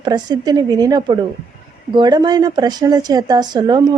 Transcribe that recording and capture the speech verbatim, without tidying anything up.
ప్రసిద్ధిని వినినప్పుడు గూఢమైన ప్రశ్నల చేత సొలొమోను.